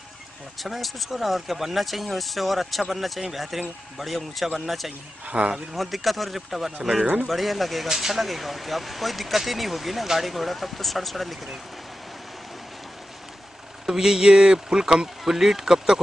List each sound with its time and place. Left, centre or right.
0.6 s speech: centre
5.2 s speech: right
5.8 s speech: centre
7.9 s speech: centre
13.8 s speech: centre